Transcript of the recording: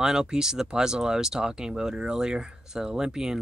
Final piece of the puzzle I was talking about earlier, the Olympian